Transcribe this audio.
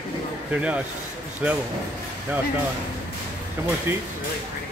There now, it's level. Now it's not. Some more seats? Really pretty.